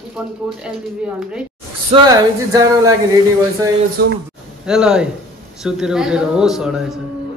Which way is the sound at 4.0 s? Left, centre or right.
Right.